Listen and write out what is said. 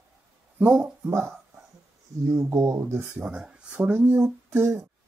の、融合ですよね。それによって。